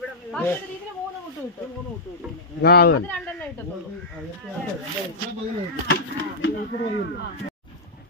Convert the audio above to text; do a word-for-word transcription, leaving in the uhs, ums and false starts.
ബാക്കി ഇതിന് മൂന്ന് മുട്ട് കിട്ടും. ആ, അത് തന്നെ. രണ്ടെണ്ണം കിട്ടത്തുള്ളൂ.